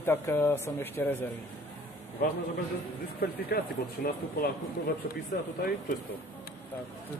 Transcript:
Tak są jeszcze rezerwy. Ważne, że bez dyskwalifikacji, bo 13 Polaków, nowe przepisy, a tutaj czysto. Tak.